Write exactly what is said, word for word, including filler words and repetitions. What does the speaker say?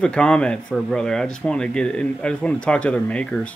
A comment for a brother. I just want to get in. I just want to talk to other makers.